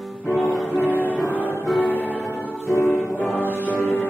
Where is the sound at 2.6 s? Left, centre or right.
Left.